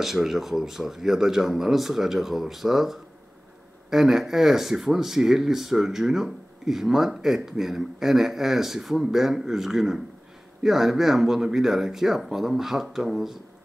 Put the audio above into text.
Kaçıracak olursak ya da canlarını sıkacak olursak ene esifun sihirli sözcüğünü ihmal etmeyelim. Ene esifun, ben üzgünüm. Yani ben bunu bilerek yapmadım. Hakkınız.